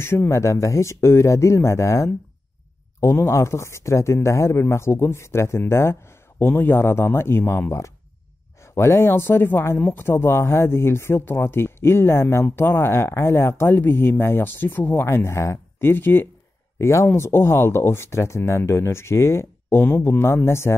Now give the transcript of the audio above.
Düşünmədən və heç öyrədilmədən onun artıq fitrətində, hər bir məxluqun fitrətində onu yaradana iman var. Və la yansarifu an muqtada hadhihi al-fitrati illa man tara'a ala qalbihi ma yasrifuhu anha. Deyir ki, yalnız o halda o fitrətindən dönür ki, onu bundan nəsə